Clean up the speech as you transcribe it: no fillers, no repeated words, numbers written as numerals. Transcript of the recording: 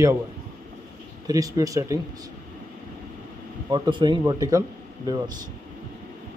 दिया हुआ है। 3 speed settings, auto sewing vertical levers.